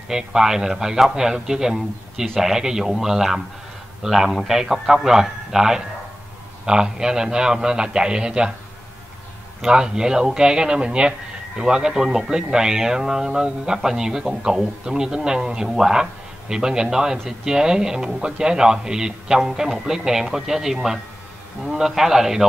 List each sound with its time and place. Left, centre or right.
0.1 s speech: centre
9.6 s speech: centre